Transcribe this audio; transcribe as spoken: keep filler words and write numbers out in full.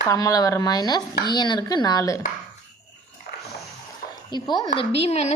Formula வர minus இஎன் இருக்குது நாலு. இப்போது இந்த பி மைனஸ்.